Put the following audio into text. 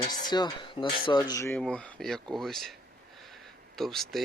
М'ясця насаджуємо якогось товстенького.